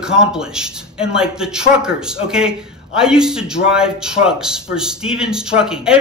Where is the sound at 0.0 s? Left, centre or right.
Centre.